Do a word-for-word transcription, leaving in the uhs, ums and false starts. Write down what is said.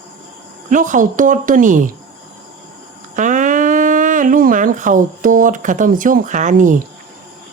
แล้วเขาโตดตัวนี้ อ่าลุงหมานเขาโตดค่ะท่านผู้ชมขานี่